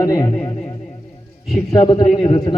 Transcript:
શિક્ષાપત્રીની રચના.